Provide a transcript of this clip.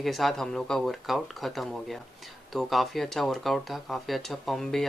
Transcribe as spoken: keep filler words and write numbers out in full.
के साथ हम लोग का वर्कआउट ख़त्म हो गया। तो काफ़ी अच्छा वर्कआउट था, काफ़ी अच्छा पंप भी।